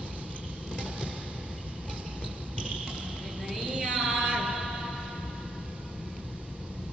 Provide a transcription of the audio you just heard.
अरे नहीं यार।